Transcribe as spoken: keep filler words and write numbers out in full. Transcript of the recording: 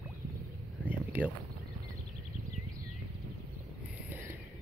There we go.